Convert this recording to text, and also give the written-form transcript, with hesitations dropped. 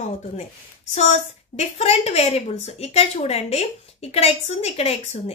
అవుతుంది. So different variables ఇక్కడ చూడండి, ఇక్కడ ఎక్స్ ఉంది, ఇక్కడ ఎక్స్ ఉంది.